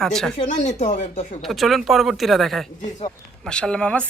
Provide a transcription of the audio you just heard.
দেখে শুনে নিতে হবে দর্শক। তো চলুন পরবর্তীটা দেখায়। জি। মাশাআল্লাহ মামা।